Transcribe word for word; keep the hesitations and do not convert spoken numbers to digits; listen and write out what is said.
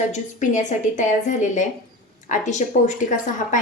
Juice पिण्यासाठी तयार झालेला आहे. अतिशय पौष्टिक असा हा.